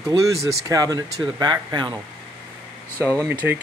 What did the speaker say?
Glues this cabinet to the back panel. So let me take